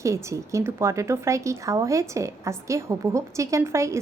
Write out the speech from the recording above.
খেয়েছি, কিন্তু potato fry কি খাওয়া হয়েছে? আজকে হুবহুব চিকেন ফ্রাই।